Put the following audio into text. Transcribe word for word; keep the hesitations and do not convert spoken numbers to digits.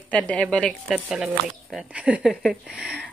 Baliktad, ay baliktad pala, baliktad.